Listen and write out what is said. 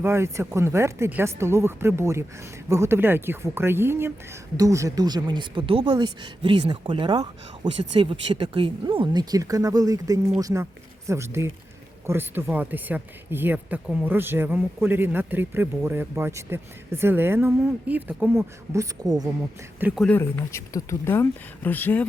Називаються конверти для столових приборів. Виготовляють їх в Україні. Дуже-дуже мені сподобались в різних кольорах. Ось оцей взагалі такий, ну, не тільки на Великдень можна завжди користуватися. Є в такому рожевому кольорі на три прибори, як бачите, зеленому і в такому бусковому. Три кольори, начебто туди, рожевий.